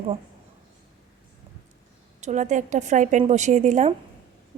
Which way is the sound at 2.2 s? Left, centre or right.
Right.